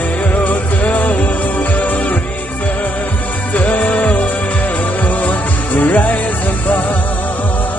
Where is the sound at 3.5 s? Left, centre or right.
Left.